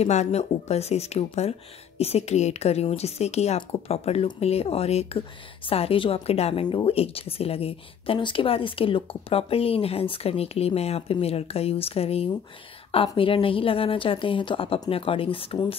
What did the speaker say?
बाद मैं ऊपर से इसके ऊपर इसे क्रिएट कर रही हूँ, जिससे कि आपको प्रॉपर लुक मिले और एक सारे जो आपके डायमंड हो एक जैसे लगे। Then उसके बाद इसके लुक को प्रॉपरली इन्हेंस करने के लिए मैं यहाँ पे मिरर का यूज़ कर रही हूँ। आप मिरर नहीं लगाना चाहते हैं तो आप अपने अकॉर्डिंग स्टोन्स।